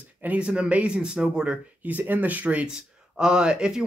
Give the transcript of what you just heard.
And he's an amazing snowboarder. He's in the streets. If you